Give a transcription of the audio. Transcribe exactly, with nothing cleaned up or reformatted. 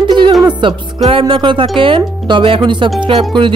যদি এখনো সাবস্ক্রাইব না করে থাকেন তবে এখনই সাবস্ক্রাইব করে দিন।